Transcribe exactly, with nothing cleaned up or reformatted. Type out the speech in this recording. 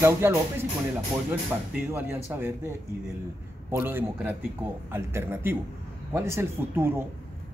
Claudia López y con el apoyo del Partido Alianza Verde y del Polo Democrático Alternativo. ¿Cuál es el futuro?